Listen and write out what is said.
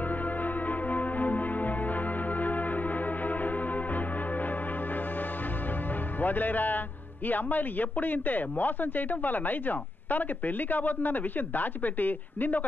వదిలేరా, ఈ అమ్మాయిలు ఎప్పుడు ఇంతే, మోసం చేయటం వాళ్ళ నైజం. తనకి పెళ్లి కాబోతుందన్న విషయం దాచిపెట్టి నిన్ను ఒక